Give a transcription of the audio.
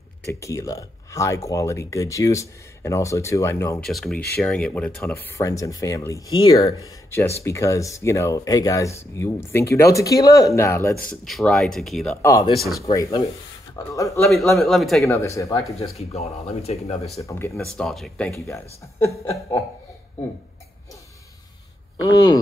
Tequila. High quality, good juice. And also, too, I know I'm just going to be sharing it with a ton of friends and family here just because, you know, hey, guys, you think you know tequila? Nah, let's try tequila. Oh, this is great. Let me take another sip. I could just keep going on. Let me take another sip. I'm getting nostalgic. Thank you, guys.